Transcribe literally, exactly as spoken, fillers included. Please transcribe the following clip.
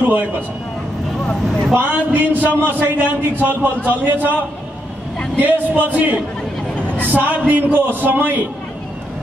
भएको छ। पाँच दिनसम्म सैद्धान्तिक छलफल चल्नेछ। त्यसपछि सात दिनको समय।